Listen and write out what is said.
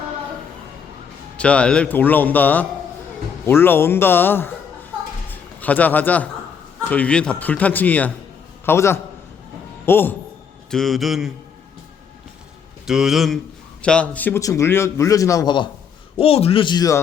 자, 엘리베이터 올라온다. 올라온다. 가자, 가자. 저기 위엔 다 불탄층이야. 가보자. 오! 두둔. 두둔. 자, 15층 눌려지나 한번 봐봐. 오, 눌려지지 않아.